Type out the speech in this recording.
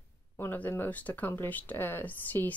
One of the most accomplished sea